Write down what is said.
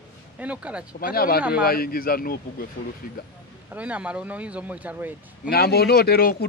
Eno colour ki? Omanyi abantu be bayingiza NUP, gwe Full Figure. Kati olina amala, onoyinza omuyita red. Ngamba onootera.